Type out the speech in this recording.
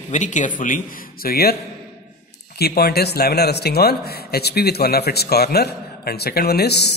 Very carefully. So here key point is lamina resting on HP with one of its corner, and second one is